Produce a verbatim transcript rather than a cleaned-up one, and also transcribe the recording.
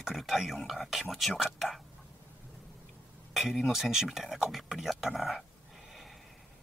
くる体温が気持ちよかった。競輪の選手みたいなこぎっぷりやったな。